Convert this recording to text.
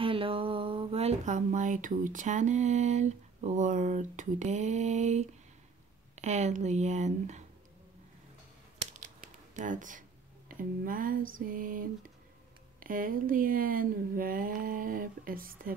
Hello, welcome my to channel. For today, alien. That amazing alien web step.